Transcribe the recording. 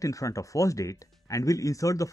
In front of first date and we'll insert the